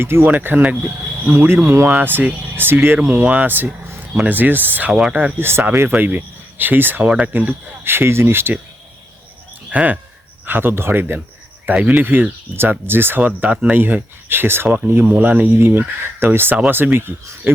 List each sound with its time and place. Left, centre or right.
0.0 s speech: right
0.3 s speech: right
1.3 s speech: right
3.0 s speech: right
4.9 s speech: centre
5.4 s speech: right
5.9 s speech: right
9.7 s speech: right
11.6 s speech: right
15.5 s speech: right